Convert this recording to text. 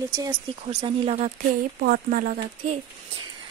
चाहिँ अस्ति खोर्सानी लगाएको थिएँ है, पटमा लगाएको थिएँ।